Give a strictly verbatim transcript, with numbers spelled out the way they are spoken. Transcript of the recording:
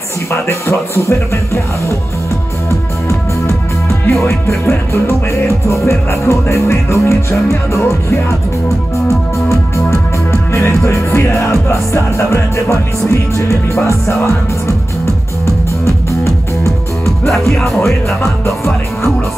Ma dentro al supermercato io entro e prendo il numeretto per la coda e vedo che già mi hanno occhiato. Mi metto in fila e la bastarda prende, poi mi spinge e mi passa avanti. La chiamo e la mando a fare in culo.